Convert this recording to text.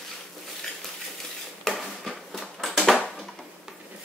(no speech)